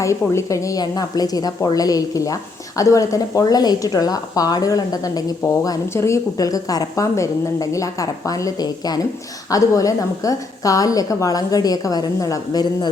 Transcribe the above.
കൈ പൊള്ളിക്കഴിഞ്ഞാൽ ഈ എണ്ണ അപ്ലൈ ചെയ്താൽ പൊള്ളലേൽക്കില്ല. അതുപോലെ തന്നെ പൊള്ളലേറ്റിട്ടുള്ള പാടുകളുണ്ടെന്നുണ്ടെങ്കിൽ പോകാനും, ചെറിയ കുട്ടികൾക്ക് കരപ്പാൻ വരുന്നുണ്ടെങ്കിൽ ആ കരപ്പാനിൽ തേക്കാനും, അതുപോലെ നമുക്ക് കാലിലൊക്കെ വളങ്കടിയൊക്കെ വരുന്നത്.